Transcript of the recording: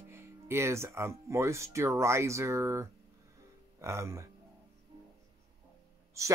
is a moisturizer.